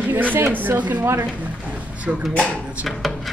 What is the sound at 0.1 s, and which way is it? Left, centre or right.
Speech, right.